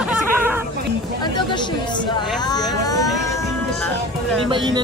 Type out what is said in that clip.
Until the shoes. Yes. Hindi mainit.